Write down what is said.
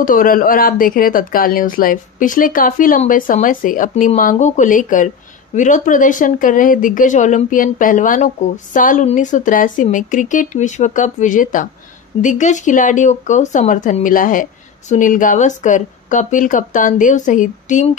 तोरल और आप देख रहे हैं तत्काल न्यूज लाइव। पिछले काफी लंबे समय से अपनी मांगों को लेकर विरोध प्रदर्शन कर रहे दिग्गज ओलंपियन पहलवानों को साल 1983 में क्रिकेट विश्व कप विजेता दिग्गज खिलाड़ियों को समर्थन मिला है। सुनील गावस्कर, कपिल कप्तान देव सहित टीम।